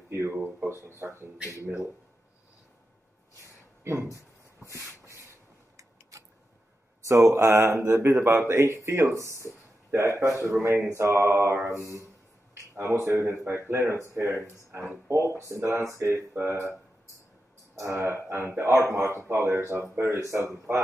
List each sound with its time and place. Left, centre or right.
0.1 s speech: right
3.8 s speech: right
4.6 s a sound: left
5.0 s a sound: right
7.1 s speech: right
17.7 s speech: right
19.2 s speech: right